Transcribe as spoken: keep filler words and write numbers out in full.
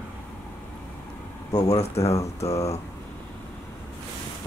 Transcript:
But what if they have the